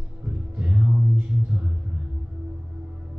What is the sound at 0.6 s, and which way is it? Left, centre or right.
Music, right.